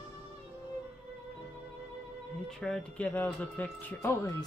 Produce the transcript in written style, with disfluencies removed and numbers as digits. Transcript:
I tried to get all the pictures. Oh,